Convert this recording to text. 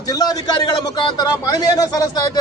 ಜಿಲ್ಲಾಧಿಕಾರಿಗಳ ಮುಖಾಂತರ ಮನವಿಯನ್ನು ಸಲ್ಲಿಸ್ತಾ ಇದ್ದೇವೆ.